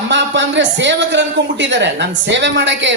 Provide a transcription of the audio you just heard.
ಅಮ್ಮ ಅಪ್ಪ ಅಂದ್ರೆ ಸೇವಕರು ಅನ್ಕೊಂಡ್ಬಿಟ್ಟಿದ್ದಾರೆ. ನನ್ ಸೇವೆ ಮಾಡಕ್ಕೆ.